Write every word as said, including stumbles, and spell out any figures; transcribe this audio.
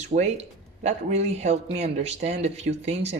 Way, that really helped me understand a few things.